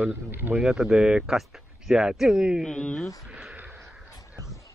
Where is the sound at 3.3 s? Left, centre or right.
Right.